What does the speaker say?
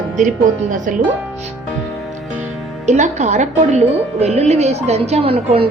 అదిరిపోతుంది అసలు. ఇలా కారపొడులు వెల్లుల్లి వేసి దంచామనుకోండి.